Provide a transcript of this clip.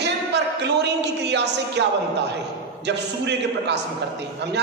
पर क्लोरीन की क्रिया से क्या बनता है जब सूर्य के प्रकाश में करते हैं? हम।